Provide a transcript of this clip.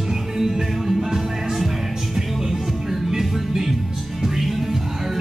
I've been down to my last match, held 100 different demons, breathing fire.